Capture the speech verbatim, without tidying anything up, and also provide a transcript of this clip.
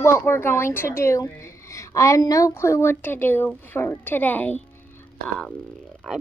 What we're going to do. I have no clue what to do for today. Um, I